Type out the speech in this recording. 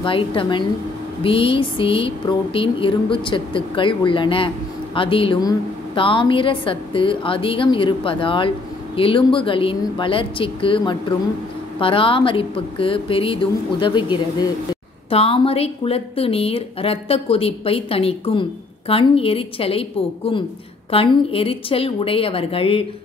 Vitamin B, C, protein, இரும்புச்சத்துக்கள் உள்ளன. அதிலும் தாமிர சத்து அதிகம் இருப்பதால் எலும்புகளின் வளர்ச்சிக்கு மற்றும் பராமரிப்புக்கு பெரிதும் உதவுகிறது. தாமரைக் குளத்து நீர் இரத்தக் கொதிப்பை தணிக்கும். கண் எரிச்சலை போக்கும். கண் எரிச்சல் உடையவர்கள்.